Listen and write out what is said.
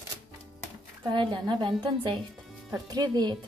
Dhe e lë në vend të nxehtë për 30.